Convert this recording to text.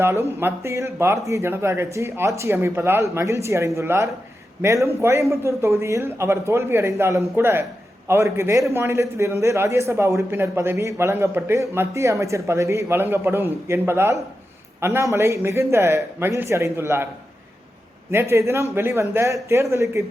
மத்தியில் பாரதிய ஜனதா கட்சி ஆட்சி அமைப்பதால் மகிழ்ச்சி அடைந்துள்ளார். மேலும் கோயம்புத்தூர் தொகுதியில் அவர் தோல்வி அடைந்தாலும் கூட அவருக்கு வேறு மாநிலத்தில் இருந்து ராஜ்யசபா உறுப்பினர் பதவி வழங்கப்பட்டு மத்திய அமைச்சர் பதவி வழங்கப்படும் என்பதால் அண்ணாமலை மிகுந்த மகிழ்ச்சி அடைந்துள்ளார். நேற்றைய தினம் வெளிவந்த தேர்தலுக்கு